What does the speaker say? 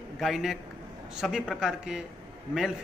Gynaec, सभी प्रकार के मेल।